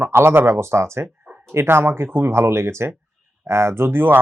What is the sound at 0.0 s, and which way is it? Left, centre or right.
Speech, right.